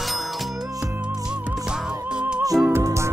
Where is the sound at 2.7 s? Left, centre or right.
Right.